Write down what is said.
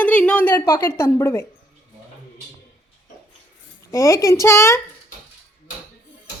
ಅಂದರೆ ಇನ್ನೂ ಒಂದೆರಡು ಪಾಕೆಟ್ ತಂದ್ಬಿಡುವೆ. ಏ ಕೆಂಚ.